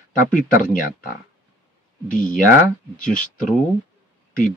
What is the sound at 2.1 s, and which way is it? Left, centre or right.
Speech, left.